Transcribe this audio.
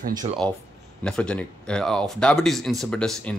Differential of nephrogenic of diabetes insipidus in